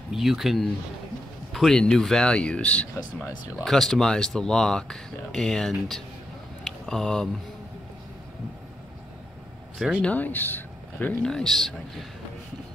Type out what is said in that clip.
You can put in new values. Customize your lock. Customize the lock, Yeah. And very nice. Very nice. Thank you.